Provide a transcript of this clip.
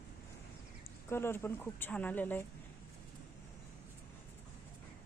Colour पण खूप छान आलेला आहे.